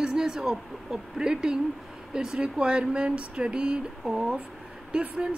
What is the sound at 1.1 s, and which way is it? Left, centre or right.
Speech, centre.